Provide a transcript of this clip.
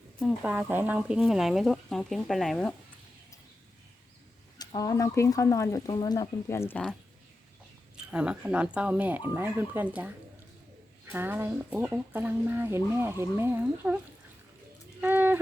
นึ่งปลาใส่นางพิงค์อยู่ไหนไม่รู้นางพิงค์ไปไหนไม่รู้ อ๋อนางพิงค์เขานอนอยู่ตรงนู้นนะเพื่อนๆจ้า เห็นไหมเขานอนเฝ้าแม่เห็นไหมเพื่อนๆจ้า หาอะไรโอ้โอ้กำลังมาเห็นแม่เห็นแม่